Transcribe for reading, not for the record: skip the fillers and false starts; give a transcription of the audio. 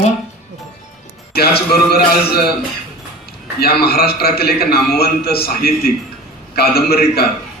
त्याचबरोबर आज या महाराष्ट्रातील एक नामवंत साहित्यिक, कादंबरीकार.